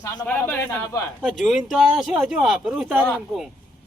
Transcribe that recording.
બરાબર હે. તો જોઈને તો આયા છો, હજુ વાપરું તારે એમ કહું.